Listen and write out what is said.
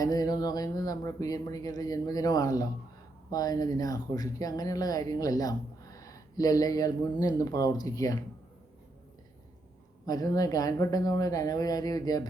വായന ദിനം എന്ന് പറയുന്നത് നമ്മുടെ PN പണിക്കരുടെ ജന്മദിനമാണല്ലോ. വായന ദിനം ആഘോഷിക്കുക, അങ്ങനെയുള്ള കാര്യങ്ങളെല്ലാം ഇയാൾ മുന്നിൽ നിന്ന് പ്രവർത്തിക്കുകയാണ്. മറ്റൊന്ന്, കാൻഫെഡ് എന്ന് പറയുന്നൊരു അനൗപചാരിക വിദ്യാഭ്യാസ.